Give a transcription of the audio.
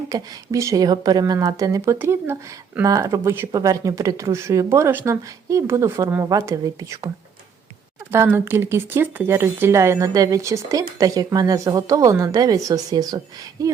Більше його переминати не потрібно. На робочу поверхню притрушую борошном і буду формувати випічку. Дану кількість тіста я розділяю на 9 частин, так як в мене заготовлено 9 сосисок. І